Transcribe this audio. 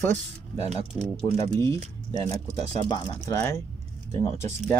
First, dan aku pun dah beli dan aku tak sabar nak try. Tengok macam sedap.